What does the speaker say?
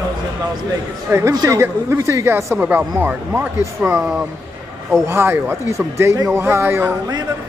In Las Vegas. Hey, let me tell you guys something about Mark. Mark is from Ohio. I think he's from Dayton, Ohio. Land of the